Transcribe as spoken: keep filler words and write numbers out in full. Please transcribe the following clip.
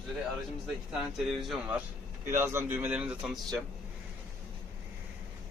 Üzere aracımızda iki tane televizyon var. Birazdan düğmelerini de tanıtacağım.